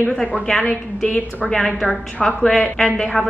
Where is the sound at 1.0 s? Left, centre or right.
Left.